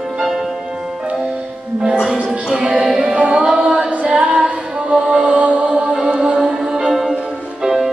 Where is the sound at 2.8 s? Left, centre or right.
Centre.